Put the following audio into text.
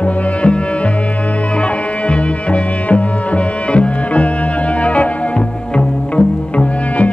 (no speech)